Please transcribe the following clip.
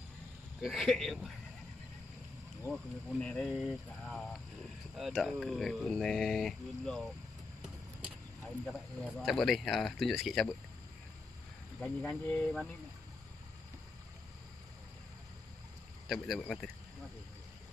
Kekek. Oh, kena kuning ni. Tak kena kuning. Cabut deh. Ha, tunjuk sikit cabut. Ganji-ganji mana? Cabut, cabut mata.